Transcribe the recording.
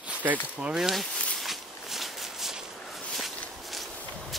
Start the four-wheeler.